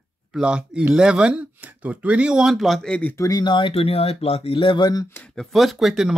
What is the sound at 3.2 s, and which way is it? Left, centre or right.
Speech, left.